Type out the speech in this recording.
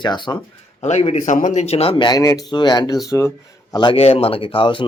చేస్తాం. అలాగే వీటికి సంబంధించిన మ్యాగ్నెట్స్, హ్యాండిల్స్, అలాగే మనకి కావాల్సిన.